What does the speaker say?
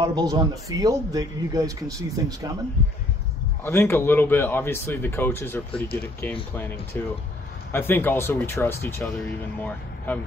Audibles on the field that you guys can see things coming? I think a little bit. Obviously, the coaches are pretty good at game planning too. I think also we trust each other even more. Having